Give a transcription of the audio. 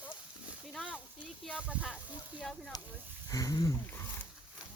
พี่น้อง สีเขียวปะทะสีเขียวพี่น้องเอ้ย